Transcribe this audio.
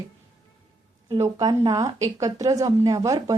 लोकांना एकत्र जमण्यावर.